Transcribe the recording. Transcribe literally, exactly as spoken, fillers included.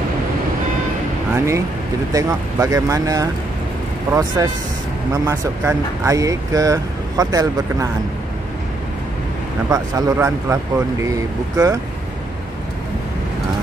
Ha, ni kita tengok bagaimana proses memasukkan air ke hotel berkenaan. Nampak saluran telah pun dibuka.